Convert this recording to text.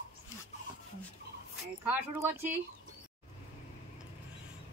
খাওয়া শুরু করছি।